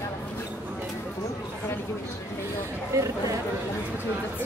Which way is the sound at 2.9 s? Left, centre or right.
Right.